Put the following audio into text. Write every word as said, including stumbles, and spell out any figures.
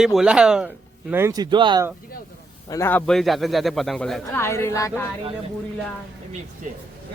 બોલાયો નહીં, સીધો આવ્યો અને આ ભાઈ જાતે ને જાતે પતંગ ખોલાય. મિક્સ છે.